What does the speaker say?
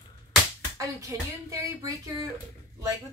I mean, can you in theory break your leg with